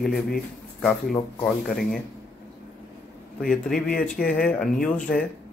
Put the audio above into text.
के लिए भी काफ़ी लोग कॉल करेंगे। तो ये 3 BHK है, अनयूज्ड है।